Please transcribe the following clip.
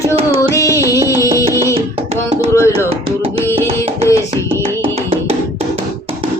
চুরি, বন্ধু রইল দূর বিদেশি।